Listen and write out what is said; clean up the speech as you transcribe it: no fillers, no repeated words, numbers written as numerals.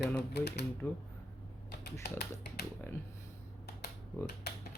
96 into 7.4।